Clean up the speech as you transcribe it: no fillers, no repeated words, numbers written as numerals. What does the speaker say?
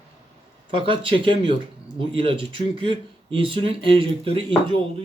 Fakat çekemiyor bu ilacı. Çünkü insülin enjektörü ince olduğu